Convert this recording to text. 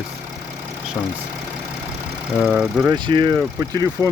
Шанс. До речі, по телефону.